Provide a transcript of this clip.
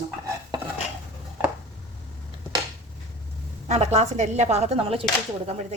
ആ ക്ലാസ്സിന്റെ എല്ലാ ഭാഗത്തും നമ്മൾ ചുറ്റിച്ച് കൊടുക്കുമ്പോഴത്തേക്ക്.